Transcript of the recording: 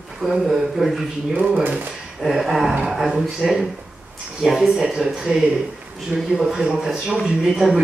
Comme Paul Duvigneau à Bruxelles, qui a fait cette très jolie représentation du métabolisme.